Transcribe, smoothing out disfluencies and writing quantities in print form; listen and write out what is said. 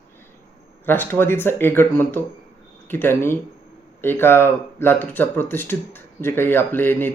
राष्ट्रवादीचा एक गट म्हणतो की त्यांनी एका लातूरच्या प्रतिष्ठित जे काही आपले नेते.